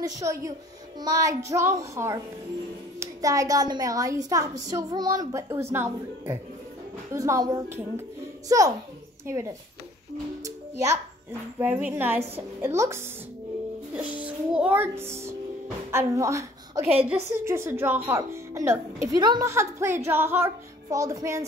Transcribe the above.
To show you my jaw harp that I got in the mail. I used to have a silver one, but it was not working. So here it is. Yep, it's very nice. It looks swords. I don't know. Okay, this is just a jaw harp. And look, if you don't know how to play a jaw harp, for all the fans.